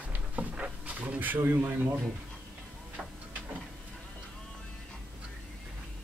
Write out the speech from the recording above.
I'm going to show you my model.